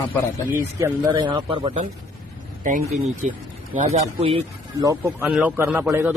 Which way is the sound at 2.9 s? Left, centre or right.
Right.